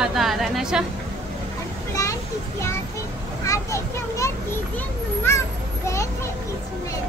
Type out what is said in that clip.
आ रहा है नशा। फ्रेंड्स, यहाँ पे आप देखे होंगे दीदी मम्मा गए थे इसमें।